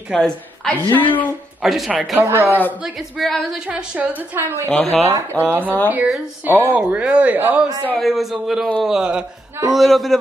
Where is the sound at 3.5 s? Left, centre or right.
Centre.